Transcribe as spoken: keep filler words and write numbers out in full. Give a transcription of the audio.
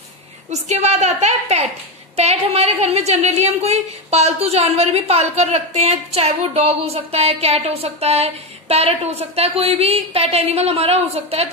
उसके बाद आता है पेट। पेट हमारे घर में जनरली हम कोई पालतू जानवर भी पाल कर रखते हैं, चाहे वो डॉग हो सकता है, कैट हो सकता है, पैरट हो सकता है, कोई भी पेट एनिमल हमारा हो सकता है।